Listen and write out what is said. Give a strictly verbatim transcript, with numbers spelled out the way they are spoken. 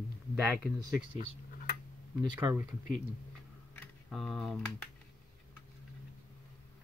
Back in the sixties, when this car was competing. Um,